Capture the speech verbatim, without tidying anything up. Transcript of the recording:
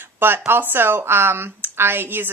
But also, um, I use